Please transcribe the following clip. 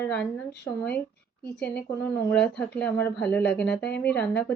রান্নার সময় কিচেনে কোনো নোংরা থাকলে আমার ভালো লাগে না, তাই আমি রান্না।